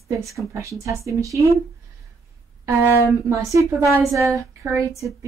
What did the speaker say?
this compression testing machine. My supervisor created